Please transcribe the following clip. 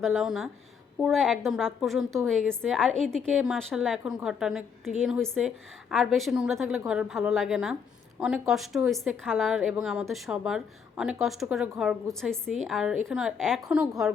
বেলাও না, পুরো একদম রাত পর্যন্ত হয়ে গেছে। আর এইদিকে মাশাআল্লাহ এখন ঘরটা অনেক ক্লিন হয়েছে, আর বেশি নোংরা থাকলে ঘরের ভালো লাগে না। অনেক কষ্ট হয়েছে খালার এবং আমাদের সবার, অনেক কষ্ট করে ঘর গুছাইছি। আর এখানে এখনও ঘর।